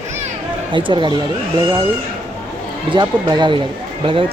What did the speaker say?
ಐಚರ್ ಗಾಡಿ ಬೆಳಗಾವಿ ಬಿಜಾಪುರ ಬೆಳಗಾವಿ ಗಾಡಿ, ಬೆಳಗಾವಿ.